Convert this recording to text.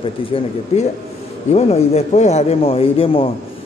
Peticiones que pida. Y bueno, y después iremos.